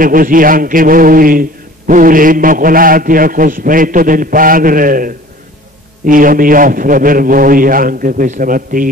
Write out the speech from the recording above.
Così anche voi, puri e immacolati al cospetto del Padre, io mi offro per voi anche questa mattina.